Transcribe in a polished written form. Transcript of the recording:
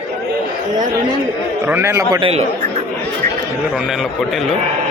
2 ఏళ్ళ పొట్టేళ్ళు. ఇవి 2 ఏళ్ళ పొట్టేళ్ళు.